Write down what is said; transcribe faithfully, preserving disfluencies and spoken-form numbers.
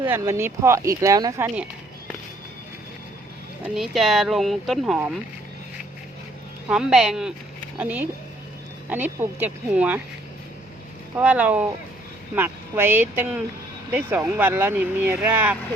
พื่อนวันนี้เพาะอีกแล้วนะคะ เนี่ย วันนี้จะลงต้นหอม หอมแบ่ง อันนี้ อันนี้ปลูกจากหัว เพราะว่าเราหมักไว้ตั้งได้สองวันแล้วนี่มีรากขึ้น